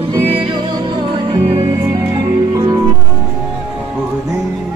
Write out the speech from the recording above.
(no speech)